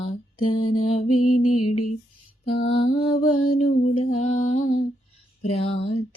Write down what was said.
ప్రార్థన వినిడి పావనుడా.